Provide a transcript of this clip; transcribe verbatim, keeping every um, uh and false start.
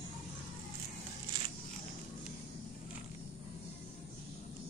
(no speech)